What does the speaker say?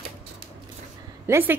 Let's take